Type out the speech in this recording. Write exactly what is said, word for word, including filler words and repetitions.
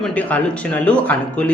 ఆలోచనలు అనుకూలి.